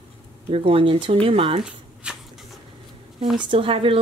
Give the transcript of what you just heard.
You're going into a new month. And you still have your